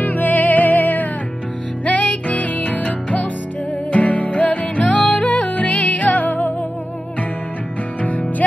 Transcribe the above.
Make me a poster of an old rodeo.